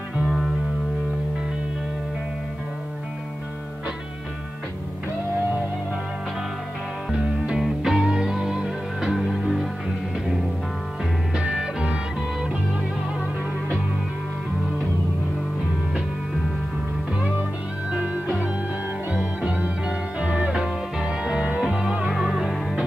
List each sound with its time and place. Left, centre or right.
7.1 s music: centre
11.3 s music: centre
19.9 s music: right; by 22.8 s centre